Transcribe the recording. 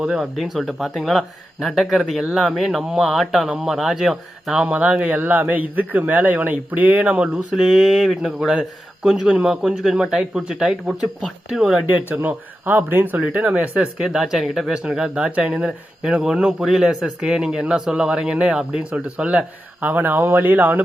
அப்படின்னு சொல்லிட்டு பார்த்தீங்கன்னா நடக்கிறது எல்லாமே நம்ம ஆட்டம், நம்ம ராஜ்யம், நாம தாங்க எல்லாமே. இதுக்கு மேலே இவனை இப்படியே நம்ம லூசுலேயே விட்டுனுக்க கூடாது. கொஞ்சம் கொஞ்சமாக கொஞ்சம் கொஞ்சமாக டைட் பிடிச்சி டைட் பிடிச்சி பட்டுன்னு ஒரு அடி அடிச்சிடணும் அப்படின்னு சொல்லிட்டு நம்ம எஸ்எஸ்கே தாட்சாயணி கிட்ட பேசணும். தாட்சாயணி வந்து எனக்கு ஒன்றும் புரியல எஸ்எஸ்கே, நீங்கள் என்ன சொல்ல வரீங்கன்னு அப்படின்னு சொல்லிட்டு சொல்ல அவனை அவன் வழியில்.